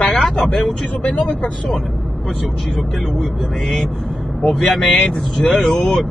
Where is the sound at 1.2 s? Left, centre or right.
Left.